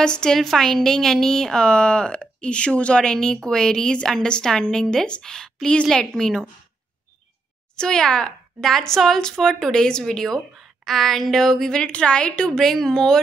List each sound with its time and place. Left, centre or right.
0.0 s a woman's voice: centre
0.4 s a woman's voice: centre
7.7 s a woman's voice: centre
11.9 s a woman's voice: left
12.7 s a woman's voice: centre